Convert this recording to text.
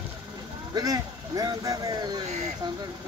Bine, ne.